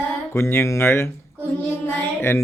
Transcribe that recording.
കുഞ്ഞുങ്ങൾ. കുഞ്ഞുങ്ങൾ.